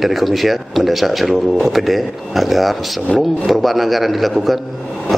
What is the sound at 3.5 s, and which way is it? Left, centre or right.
Speech, centre.